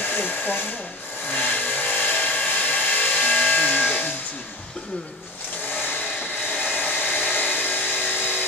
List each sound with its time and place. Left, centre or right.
0.0 s hair dryer: left
1.5 s vehicle: left
6.8 s hair dryer: left